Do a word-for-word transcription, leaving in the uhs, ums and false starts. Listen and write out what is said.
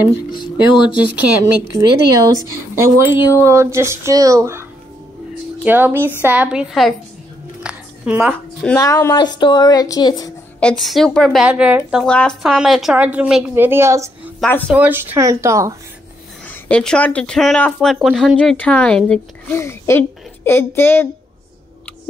You will just can't make videos, and what you will just do? You'll be sad because my, now my storage is it's super better. The last time I tried to make videos, my storage turned off. It tried to turn off like one hundred times. It, it, it did.